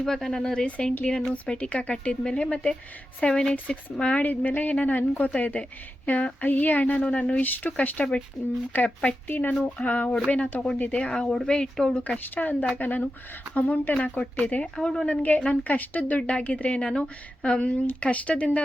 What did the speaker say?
ಇವಾಗ ನಾನು ರೀಸೆಂಟ್ಲಿ ನಾನು ಸ್ಫಟಿಕ ಕಟ್ಟಿದ ಮೇಲೆ ಮತ್ತು 786 ಮಾಡಿದ ಮೇಲೆ ನಾನು ಅನ್ಕೋತಾ ಇದ್ದೆ, ಈ ಹಣನೂ ನಾನು ಇಷ್ಟು ಕಷ್ಟಪಟ್ಟು ನಾನು ಆ ಒಡವೆನ ತೊಗೊಂಡಿದ್ದೆ. ಆ ಒಡವೆ ಇಟ್ಟು ಅವಳು ಕಷ್ಟ ಅಂದಾಗ ನಾನು ಅಮೌಂಟನ್ನು ಕೊಟ್ಟಿದ್ದೆ. ಅವಳು ನನಗೆ ನನ್ನ ಕಷ್ಟದ ದುಡ್ಡಾಗಿದ್ದರೆ ನಾನು ಕಷ್ಟದಿಂದ.